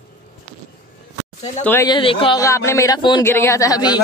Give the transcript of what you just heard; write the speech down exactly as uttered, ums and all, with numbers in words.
तो गाइस जैसे देखा होगा आपने, मेरा फोन गिर गया था अभी।